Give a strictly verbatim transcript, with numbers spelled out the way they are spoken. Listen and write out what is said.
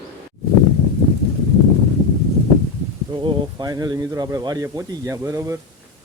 તો ફાઇનલી મિત્રો, આપણે વાડીએ પહોંચી ગયા, બરોબર.